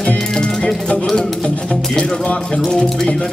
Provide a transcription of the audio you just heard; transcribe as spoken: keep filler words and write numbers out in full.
You get the blues, get a rock and roll feeling.